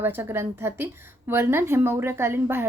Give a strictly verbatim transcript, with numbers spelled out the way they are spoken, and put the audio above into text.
नावाच्या ग्रंथातील वर्णन हे मौर्यकालीन भारत.